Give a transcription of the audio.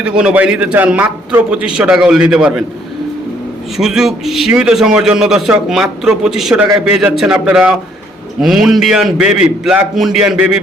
যদি কোনো ভাই নিতে চান মাত্র 2500 টাকা হলে নিতে পারবেন। সুযোগ সীমিত সময়ের জন্য দর্শক, মাত্র 2500 টাকায় পেয়ে যাচ্ছেন আপনারা মুন্ডিয়ান বেবি, ব্ল্যাক মুন্ডিয়ান বেবি।